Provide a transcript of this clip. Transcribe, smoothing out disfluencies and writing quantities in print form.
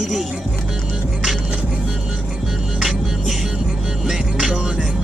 Mac, I'm gone.